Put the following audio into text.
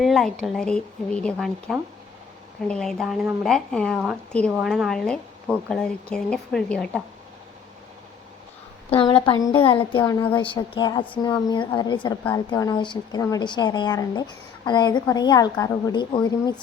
ഫുള്ളായിട്ടുള്ളൊരു video കാണിക്കാം. കണ്ടില്ലേ, ഇതാണ് നമ്മുടെ തിരുവോണ നാളിൽ പൂക്കളൊരുക്കിയതിന്റെ ഫുൾ വ്യൂ കേട്ടോ. അപ്പോൾ നമ്മളെ പണ്ട് കാലത്തെ ഓണാഘോഷമൊക്കെ അച്ഛനും അമ്മയും അവരുടെ ചെറുപ്പകാലത്തെ ഓണാഘോഷമൊക്കെ നമ്മോട് ഷെയർ ചെയ്യാറുണ്ട്. അതായത് കുറേ ആൾക്കാർ കൂടി ഒരുമിച്ച്.